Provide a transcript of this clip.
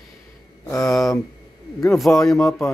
I'm going to volume up on